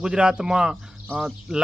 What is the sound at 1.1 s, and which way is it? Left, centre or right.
Speech, left.